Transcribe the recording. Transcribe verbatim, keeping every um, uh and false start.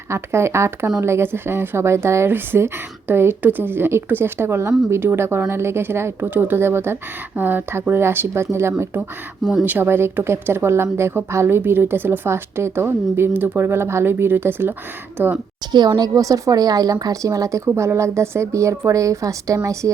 আটকায় আটকানো লেগেছে, সবাই দাঁড়ায় রয়েছে। তো একটু একটু চেষ্টা করলাম ভিডিওটা করানোর লেগে, সেটা একটু চৌদ্দ দেবতার ঠাকুরের আশীর্বাদ নিলাম, একটু মন সবাই একটু ক্যাপচার করলাম। দেখো ভালোই ভিড় হইতেছিল ফার্স্টে, তো দুপুরবেলা ভালোই ভিড় হইতেছিল। তো আজকে অনেক বছর পরে আইলাম খার্চি মেলাতে, খুব ভালো লাগতেছে। বিয়ের পরে ফার্স্ট টাইম আইসি।